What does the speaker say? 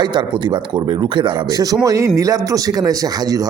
তার প্রতিবাদ করবে, রুখে দাঁড়াবে। সে সময় নীলাদ্র সেখানে এসে হাজির হয়।